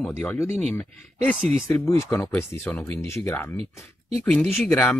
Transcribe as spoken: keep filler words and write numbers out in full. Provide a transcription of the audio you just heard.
Di olio di neem e si distribuiscono, questi sono quindici grammi, i quindici grammi.